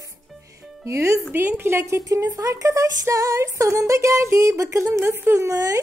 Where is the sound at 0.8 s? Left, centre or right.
Right.